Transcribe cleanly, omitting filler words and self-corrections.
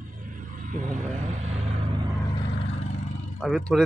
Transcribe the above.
घूम रहे हैं। अभी थोड़ी।